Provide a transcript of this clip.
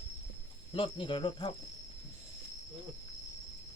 รถนี่ก็รถครับ